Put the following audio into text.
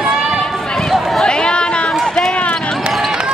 Stay on them, stay on them.